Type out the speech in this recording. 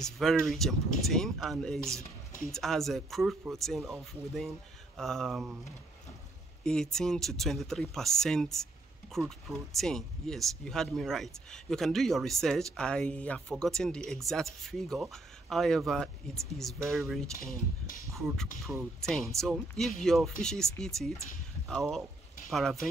It's very rich in protein, and it has a crude protein of within 18 to 23% crude protein. Yes, you heard me right. You can do your research. I have forgotten the exact figure. However, it is very rich in crude protein. So if your fishes eat it, or peradventure.